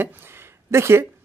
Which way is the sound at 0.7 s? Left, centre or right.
Right.